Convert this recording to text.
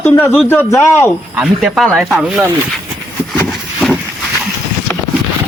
তোমরা যুদ্ধ যাও। আমি তে পালাই পারুম না আমি।